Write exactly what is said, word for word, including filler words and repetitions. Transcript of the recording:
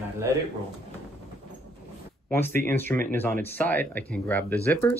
I let it roll. Once the instrument is on its side, I can grab the zippers.